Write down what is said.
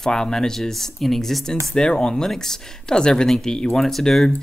file managers in existence there on Linux. It does everything that you want it to do.